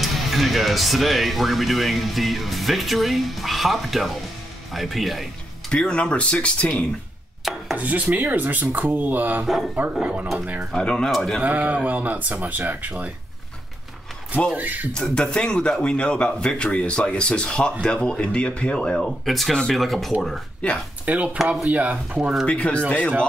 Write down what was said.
Hey guys, today we're going to be doing the Victory Hopdevil IPA. Beer number 16. Is it just me, or is there some cool art going on there? I don't know. I didn't look at it. Well, not so much, actually. Well, the thing that we know about Victory is, like, it says Hop Devil India Pale Ale. It's going to be like a porter. Yeah. It'll probably, yeah, porter. Because they